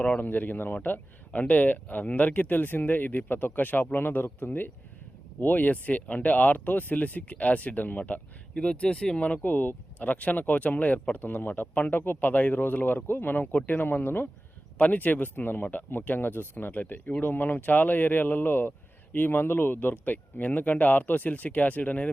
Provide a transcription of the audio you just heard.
రావడం జరిగిందనమాట. అంటే అందరికీ తెలిసిందే, ఇది ప్రతి ఒక్క షాప్లోనే దొరుకుతుంది. OSA అంటే ఆర్థోసిలిసిక్ యాసిడ్ అనమాట. ఇది వచ్చేసి మనకు రక్షణ కవచంలో ఏర్పడుతుందన్నమాట. పంటకు 15 రోజుల వరకు మనం కొట్టిన మందును పని చేపిస్తుంది అనమాట. ముఖ్యంగా చూసుకున్నట్లయితే ఇప్పుడు మనం చాలా ఏరియాలలో ఈ మందులు దొరుకుతాయి. ఎందుకంటే ఆర్థోసిలిసిక్ యాసిడ్ అనేది.